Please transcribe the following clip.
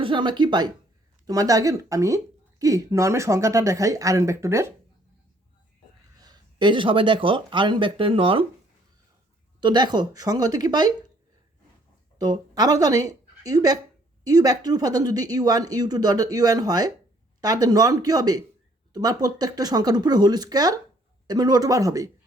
আমরা কি পাই? তোমাদের আগে আমি কি নর্মের সংজ্ঞাটা দেখাই আর এন ভেক্টরের। এই যে সবাই দেখো, আর এন ভেক্টরের নর্ম। তো দেখো, সংজ্ঞাতে কি পাই? তো আমরা জানি you vector উপাদান যদি u1, u2 dot un হয়, তাদের নর্ম কী হবে? তোমার প্রত্যেকটা সংখ্যার উপরে হোল স্কোয়ার এবং রুট ওভার হবে।